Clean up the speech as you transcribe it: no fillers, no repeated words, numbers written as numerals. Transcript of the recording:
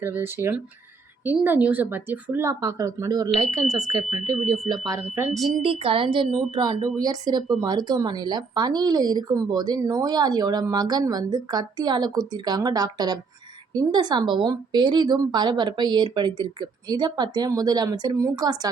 விஷயம். இந்த நியூஸை பற்றி ஃபுல்லாக பார்க்குறதுக்கு முன்னாடி ஒரு like and subscribe பண்ணிட்டு வீடியோ ஃபுல்லாக பாருங்கள் ஃப்ரெண்ட்ஸ். கிண்டி கலைஞர் நூற்றாண்டு உயர் சிறப்பு மருத்துவமனையில் பணியில் இருக்கும்போது நோயாளியோட மகன் வந்து கத்தியால் குத்திருக்காங்க டாக்டரை. இந்த சம்பவம் பெரிதும் பரபரப்பை ஏற்படுத்தியிருக்கு. இதை பற்றின முதலமைச்சர் மு.க. ஸ்டாலின்.